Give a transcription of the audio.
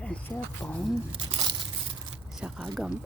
Ang cellphone. Saka.